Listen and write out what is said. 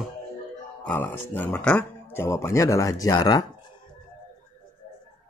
Alas. Nah, maka jawabannya adalah jarak.